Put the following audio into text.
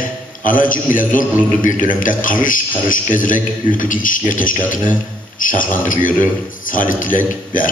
Aracın bile zor bulunduğu bir dönemde karış karış gezerek Ülkücü İşçiler Teşkilatı'nı şahlandırıyordu Salih Dilek ve